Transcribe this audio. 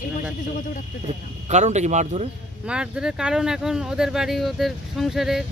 কারণটা কি মারধরের? মারধরের কারণ এখন ওদের বাড়ি ওদের সংসারে।